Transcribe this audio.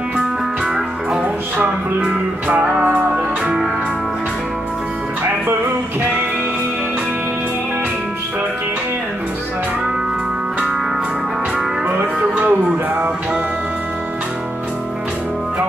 On some blue bayou, bamboo cane stuck in the sand, but the road I'm on.